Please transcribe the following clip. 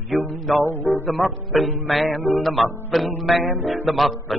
You know the Muffin Man, the Muffin Man, the Muffin.